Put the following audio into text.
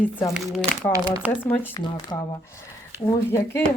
Дивіться, кава, це смачна кава. Ой, який.